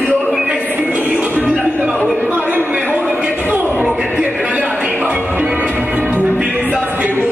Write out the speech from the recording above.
Es mío. La vida bajo el mar es mejor que todo lo que tienen allá arriba. Tú piensas que